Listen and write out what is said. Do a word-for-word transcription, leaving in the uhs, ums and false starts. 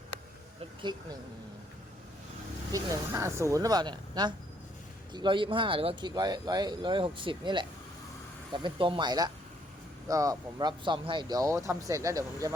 รถคลิกหนึ่ง คลิกหนึ่งห้าศูนย์หรือเปล่าเนี่ยนะ คลิกร้อยยี่สิบห้าหรือว่าคลิกร้อยร้อยร้อยหกสิบนี่แหละ แต่เป็นตัวใหม่ละ ก็ผมรับซ่อมให้เดี๋ยวทำเสร็จแล้วเดี๋ยวผมจะมา